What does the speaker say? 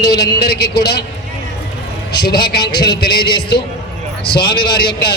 బంధువులందరికీ కూడా శుభాకాంక్షలు తెలియజేస్తూ స్వామివారి యొక్క.